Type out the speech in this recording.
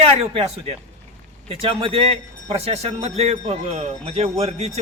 आरोपी असू द्यात, त्याच्यामध्ये प्रशासनमधले म्हणजे वर्दीचे.